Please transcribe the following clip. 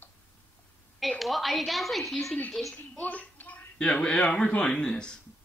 Wait, what? Are you guys like using Discord? Yeah, I'm recording this.